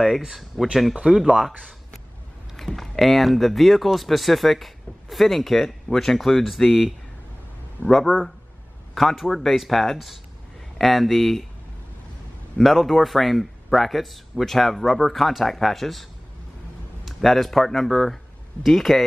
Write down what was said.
Legs, which include locks, and the vehicle specific fitting kit, which includes the rubber contoured basepads and the metal door frame brackets, which have rubber contact patches. That is part number DK.